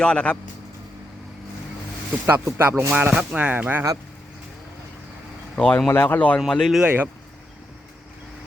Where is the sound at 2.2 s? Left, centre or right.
Right.